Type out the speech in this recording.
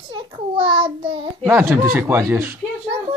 Się kładę. Na czym ty się kładziesz?